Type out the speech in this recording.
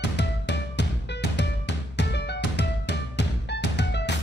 (no speech)